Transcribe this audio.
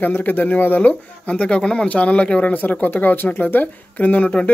అందరికీ ధన్యవాదాలు. అంతేకాకుండా మన ఛానల్లోకి ఎవరైనా సరే కొత్తగా వచ్చినట్లయితే క్రింద ఉన్నటువంటి